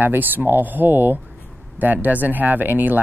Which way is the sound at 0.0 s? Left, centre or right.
Right.